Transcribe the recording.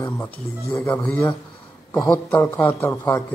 मत लीजिएगा भैया, बहुत तड़फा तड़फा के।